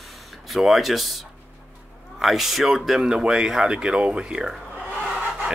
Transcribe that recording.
So I showed them the way how to get over here.